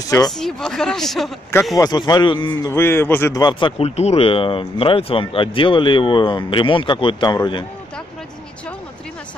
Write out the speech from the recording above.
Все. Спасибо, хорошо. Как у вас, вот смотрю, вы возле Дворца культуры, нравится вам? Отделали его, ремонт какой-то там вроде? Ну, так вроде ничего, внутри на